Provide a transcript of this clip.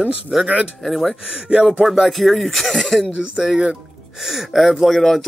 They're good. Anyway, you have a port back here. You can just take it and plug it onto